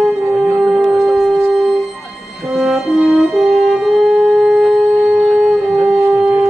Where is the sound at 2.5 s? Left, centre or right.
Centre.